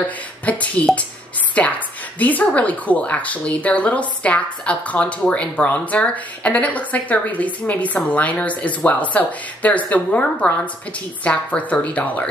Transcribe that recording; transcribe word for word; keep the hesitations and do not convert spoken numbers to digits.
Petite Stacks. These are really cool, actually. They're little stacks of contour and bronzer, and then it looks like they're releasing maybe some liners as well. So there's the Warm Bronze Petite Stack for thirty dollars.